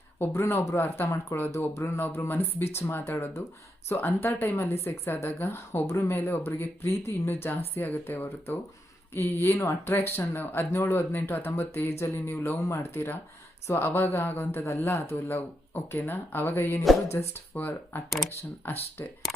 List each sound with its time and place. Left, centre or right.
0.4 s speech: left
1.7 s speech: left
12.5 s speech: left
17.1 s speech: left
17.5 s speech: left